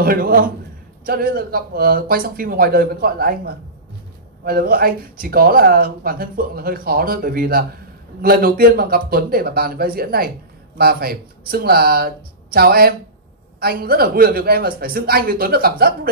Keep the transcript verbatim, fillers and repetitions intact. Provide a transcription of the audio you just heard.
Rồi đúng không? Cho đến bây giờ gặp uh, quay xong phim ở ngoài đời vẫn gọi là anh mà. Ngoài đời vẫn gọi anh, chỉ có là bản thân Phượng là hơi khó thôi, bởi vì là lần đầu tiên mà gặp Tuấn để mà bàn về vai diễn này mà phải xưng là chào em, anh rất là vui làm việc với em, và phải xưng anh với Tuấn là cảm giác lúc đấy.